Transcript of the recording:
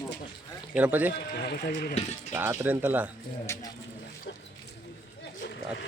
ಏನಪ್ಪಾಜಿ, ರಾತ್ರಿ ಅಂತಲ್ಲ. ರಾತ್ರಿ.